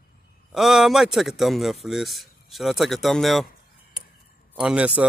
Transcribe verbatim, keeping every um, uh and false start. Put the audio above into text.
Uh, I might take a thumbnail for this. Should I take a thumbnail on this? Uh,